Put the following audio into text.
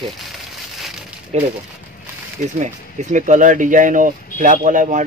ये देखो, इसमें कलर डिजाइन और फ्लैप वाला।